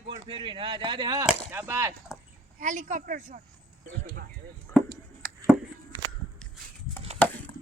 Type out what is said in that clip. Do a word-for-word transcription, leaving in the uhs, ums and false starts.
ગોળ ફેરવીને. હા, જા દે. હા, શાબાશ. Helicopter shot.